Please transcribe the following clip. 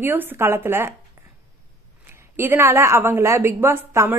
Views களத்துல. இதனால அவங்கள பிக் பாஸ் தமிழ்.